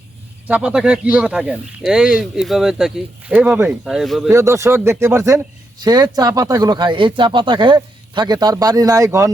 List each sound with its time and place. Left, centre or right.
0.4 s speech: centre
4.3 s speech: centre